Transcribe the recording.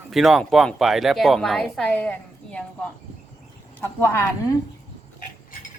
พี่น้องป้องปายและป้องเงา แกงไว้ใส่อันเอียงก่อนผักหวาน